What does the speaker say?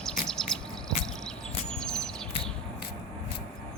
(no speech)